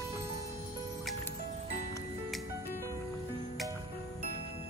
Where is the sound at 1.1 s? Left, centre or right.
Centre.